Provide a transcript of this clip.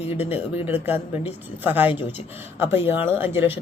വീടെടുക്കാൻ വേണ്ടി സഹായം ചോദിച്ചു. അപ്പോൾ ഇയാൾ 5 ലക്ഷം.